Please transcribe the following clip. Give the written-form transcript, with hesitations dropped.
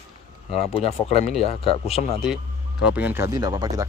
Nah, lampunya fog lamp ini ya agak kusam, nanti kalau pengen ganti tidak apa-apa kita.